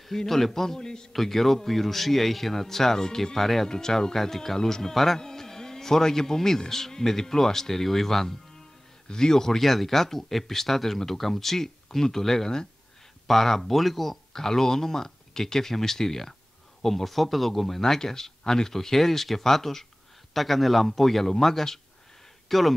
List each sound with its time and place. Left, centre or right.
0.3 s speech: centre
0.7 s a man's voice: left
1.1 s speech: centre
3.7 s a man's voice: left
9.0 s a man's voice: left
9.6 s a man's voice: centre
14.3 s speech: centre
16.8 s a man's voice: centre